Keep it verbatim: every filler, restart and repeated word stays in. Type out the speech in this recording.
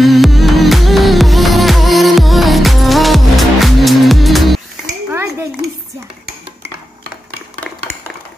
Ai, delícia.